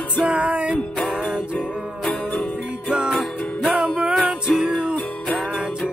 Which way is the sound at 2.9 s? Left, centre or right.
Centre.